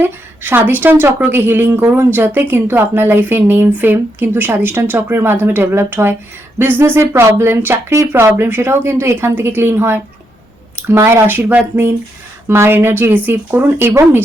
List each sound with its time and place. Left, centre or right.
0.0 s speech: right
11.3 s speech: right
12.5 s speech: right